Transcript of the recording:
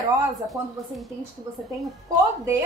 Poderosa quando você entende que você tem o poder.